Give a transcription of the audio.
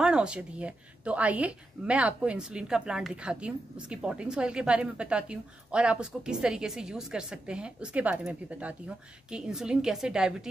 औषधि है। तो आइए मैं आपको इंसुलिन का प्लांट दिखाती हूँ, उसकी पॉटिंग सॉइल के बारे में बताती हूँ और आप उसको किस तरीके से यूज़ कर सकते हैं उसके बारे में भी बताती हूँ कि इंसुलिन कैसे डायबिटीज।